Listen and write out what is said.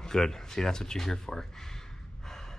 Good. See, that's what you're here for.